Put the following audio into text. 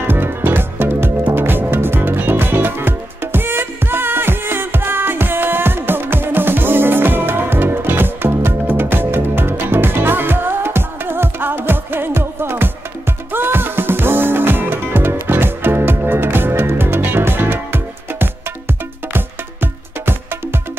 Keep flying, flying, no man on the sky. Our love, our love, our love can go far. Oh.